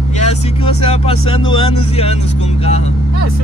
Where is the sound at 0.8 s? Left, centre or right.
Centre.